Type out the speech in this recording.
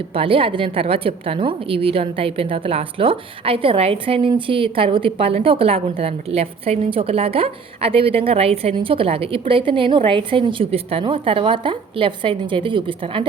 తిప్పాలి, అది నేను తర్వాత చెప్తాను ఈ వీడియో అంతా అయిపోయిన తర్వాత లాస్ట్లో. అయితే రైట్ సైడ్ నుంచి కరువు తిప్పాలంటే ఒకలాగా ఉంటుంది అనమాట, లెఫ్ట్ సైడ్ నుంచి ఒకలాగా, అదేవిధంగా రైట్ సైడ్ నుంచి ఒకలాగా. ఇప్పుడైతే నేను రైట్ సైడ్ నుంచి చూపిస్తాను, తర్వాత లెఫ్ట్ సైడ్ నుంచి అయితే చూపిస్తాను. అంటే